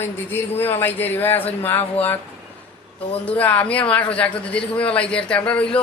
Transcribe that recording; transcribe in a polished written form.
দিদির ঘুমে ফালাই দের, ইবায় আছইন মা ফুয়াত। তো বন্ধুরা, আমি আর মা সজাগ, তো দিদির ঘুমে ফালাই দের, তে আমরা রইল।